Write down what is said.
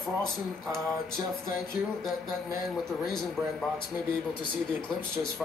Rawson, Jeff, thank you. That man with the Raisin Bran box may be able to see the eclipse just fine.